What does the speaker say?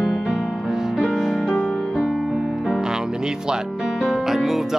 I'm in E flat. I moved